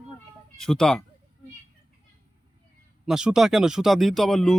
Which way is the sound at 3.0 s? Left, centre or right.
Centre.